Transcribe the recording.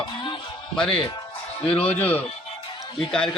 మరి ఈరోజు ఈ కార్యక్రమం.